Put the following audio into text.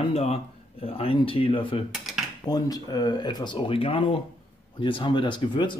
Einen Teelöffel und etwas Oregano. Und jetzt haben wir das Gewürz.